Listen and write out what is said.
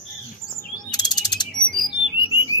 (no speech)